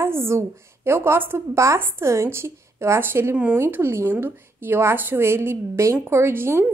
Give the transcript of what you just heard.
Azul. Eu gosto bastante, eu acho ele muito lindo e eu acho ele bem cor de